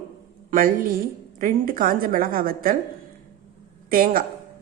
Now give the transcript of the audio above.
மல்லி, 2 காஞ்ச மிளகாய் வத்தல், தேங்காய்.